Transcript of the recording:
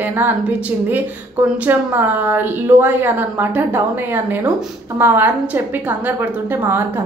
అనిపించింది. కొంచెం లో అయ్యాను అనమాట, డౌన్ అయ్యాను నేను. మా వారిని చెప్పి కంగారు పడుతుంటే మా వారు